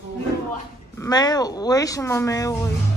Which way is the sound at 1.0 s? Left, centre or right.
Centre.